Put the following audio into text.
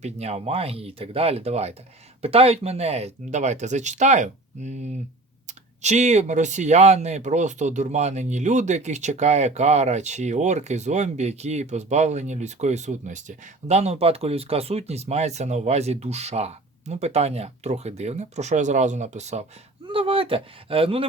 Підняв магії і так далі. Давайте. Питають мене, давайте зачитаю. Чи росіяни просто одурманені люди, яких чекає кара, чи орки, зомбі, які позбавлені людської сутності. В даному випадку людська сутність мається на увазі душа. Ну, питання трохи дивне, про що я зразу написав. Ну, давайте. Ну, не